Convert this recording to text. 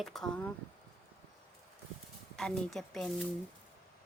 ของ อันนี้จะเป็น